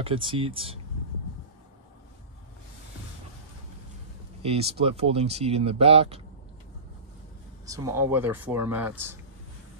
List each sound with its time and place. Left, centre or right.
0.0 s speech: centre
4.4 s speech: centre
7.6 s speech: centre